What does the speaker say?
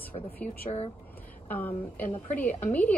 For the future. In the pretty immediate